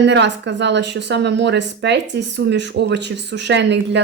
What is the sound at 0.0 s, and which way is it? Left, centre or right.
Speech, right.